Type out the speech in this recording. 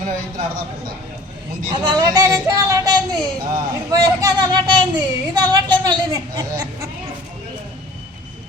అయితే నడదస్తుంది ముందు. అది అలవాటైన అలవాటైంది. ఇది పోయాక అది అలవాటైంది, ఇది అలవాట్లేదు మళ్ళీ. అదే.